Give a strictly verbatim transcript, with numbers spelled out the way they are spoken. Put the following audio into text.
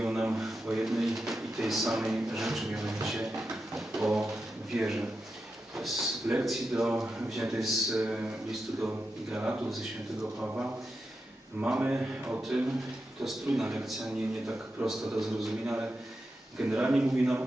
Nam o jednej i tej samej rzeczy, mianowicie o wierze. Z lekcji do, wziętej z listu do Galatów ze świętego Pawła mamy o tym, to jest trudna lekcja, nie, nie tak prosta do zrozumienia, ale generalnie mówi nam.